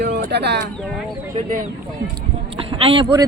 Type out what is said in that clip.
ટાટા. અહીંયા પૂરી.